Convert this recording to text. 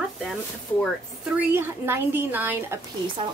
Got them for $3.99 a piece. I don't